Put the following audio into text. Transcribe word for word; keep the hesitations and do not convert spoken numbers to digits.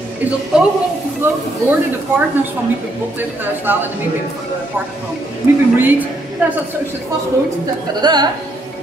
Is dat overal op de grote borden de partners van MIPIM PropTech staan en de MIPIM partners van MIPIM Read. Daar staat Sociëteit Vastgoed. Da, da, da.